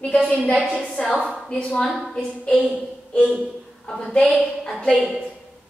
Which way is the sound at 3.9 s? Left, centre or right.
Centre.